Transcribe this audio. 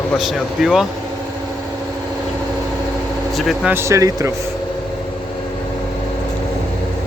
Właśnie odbiło. 19 litrów.